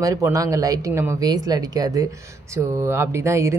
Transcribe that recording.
மாதிரி போனால் அங்கே லைட்டிங் நம்ம ஃபேஸில் அடிக்காது. ஸோ அப்படி தான்.